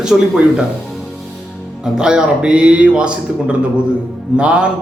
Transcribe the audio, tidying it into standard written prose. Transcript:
சொல்லி போய்விட்டார். அந்த தாயார் அப்படியே வாசித்துக் கொண்டிருந்த போது, நான்